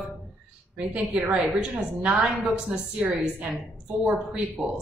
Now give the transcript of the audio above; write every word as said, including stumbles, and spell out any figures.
Let me think, get it right. Bridgerton has nine books in the series and four prequels.